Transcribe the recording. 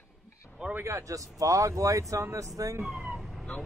What do we got? Just fog lights on this thing? Nope.